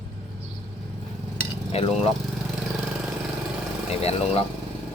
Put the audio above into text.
ให้ลงล็อก ให้แหวนลงล็อก